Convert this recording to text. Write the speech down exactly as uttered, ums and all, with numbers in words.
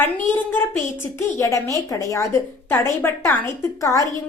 கண்ணீருங்கிற பேச்சுக்கு இடமே கிடையாது. தடைப்பட்ட அனைத்து காரியங்களும்.